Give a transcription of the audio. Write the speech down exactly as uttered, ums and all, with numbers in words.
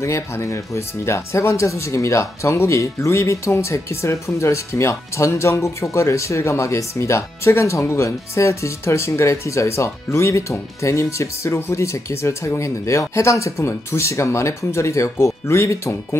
등의 반응을 보였습니다. 세 번째 소식입니다. 정국이 루이비통 재킷을 품절시키며 전정국 효과를 실감하게 했습니다. 최근 정국은 새 디지털 싱글의 티저에서 루이비통 데님 zip-through 후디 재킷을 착용했는데요. 해당 제품은 두 시간 만에 품절이 되었고 루이비통